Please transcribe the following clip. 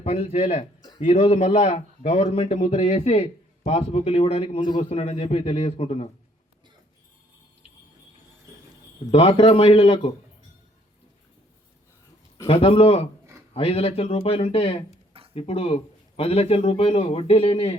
పనులు చేయలే. ఈరోజు మళ్ళా గవర్నమెంట్ ముద్ర వేసి పాస్బుక్లు ఇవ్వడానికి ముందుకు వస్తున్నాడని చెప్పి తెలియజేసుకుంటున్నాను. డ్వాక్రా మహిళలకు గతంలో 5 లక్షల రూపాయలు ఉంటే ఇప్పుడు 10 లక్షల రూపాయలు వడ్డీ లేని.